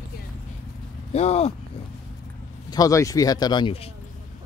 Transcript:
Ja, jó. Haza is viheted, anyus.